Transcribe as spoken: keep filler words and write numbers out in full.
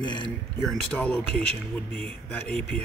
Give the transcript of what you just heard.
Then your install location would be that A P.